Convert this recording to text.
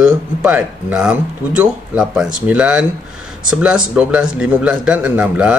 4, 6, 7, 8, 9, 11, 12, 15 dan 16.